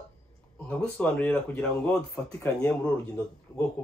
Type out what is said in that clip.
Nkagusobanurira kugira ngo dufatikanye muri uru rugendo rwo.